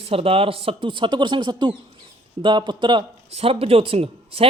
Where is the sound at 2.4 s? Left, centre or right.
Right.